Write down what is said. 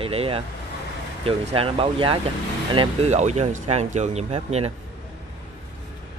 Để Trường sang nó báo giá cho anh em, cứ gọi cho sang Trường giùm phép nha nè.